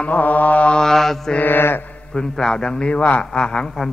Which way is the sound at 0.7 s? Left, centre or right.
Centre.